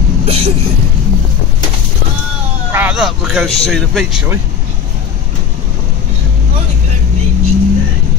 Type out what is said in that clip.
Ah, look, we'll go see the beach, shall we? I want to go to the beach today.